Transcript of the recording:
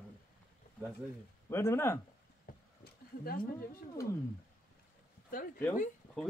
دست نشه. ورده نه؟ دست نشه. خوبی؟ خوبی؟